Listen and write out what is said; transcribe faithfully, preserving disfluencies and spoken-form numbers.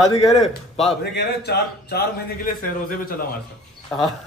आदि कह रहे मुझे कह रहे हैं चार चार महीने के लिए रोजे पे चला हमारे साथ। हाँ।